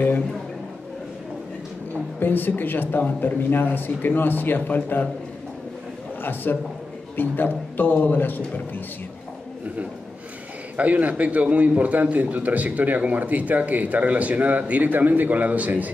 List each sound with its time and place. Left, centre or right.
2.1 s a man's voice: left
6.2 s a man's voice: left
10.8 s a man's voice: right